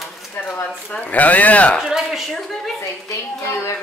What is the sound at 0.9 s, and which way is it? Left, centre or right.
Speech, left.